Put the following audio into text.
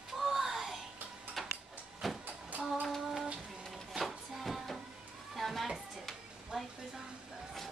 Boy! All through the town. Now Max did the wipers on the bus.